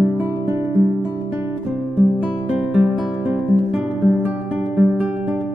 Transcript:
(no speech)